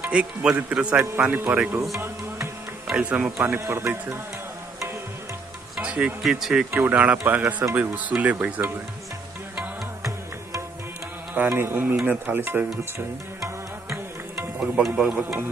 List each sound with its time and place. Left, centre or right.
0.0 s speech: centre
2.0 s music: right
3.0 s speech: centre
3.3 s speech: right
5.8 s insect: centre
6.2 s speech: centre
6.7 s speech: right
11.3 s speech: right
13.4 s music: right
15.0 s speech: centre